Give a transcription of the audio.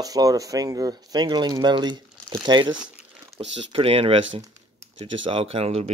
Florida fingerling medley potatoes, which is pretty interesting. They're just all kind of little